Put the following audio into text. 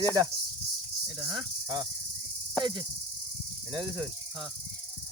এটা। এটা, হ্যাঁ। হ্যাঁ। এই যে। এনে দিছুন। হ্যাঁ।